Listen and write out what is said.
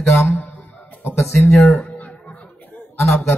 Gam, oke senior anab ga.